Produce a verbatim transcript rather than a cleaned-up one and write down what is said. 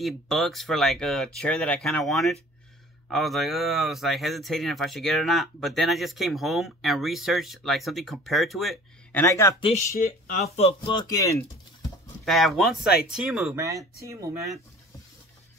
Bucks for like a chair that I kind of wanted. I was like, oh, I was like hesitating if I should get it or not. But then I just came home and researched like something compared to it. And I got this shit off of fucking that one site, Temu, man. Temu, man.